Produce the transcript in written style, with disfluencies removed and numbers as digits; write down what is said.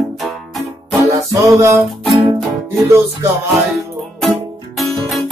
Pa' la soga y los caballos.